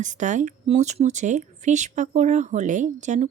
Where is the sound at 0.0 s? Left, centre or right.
Right.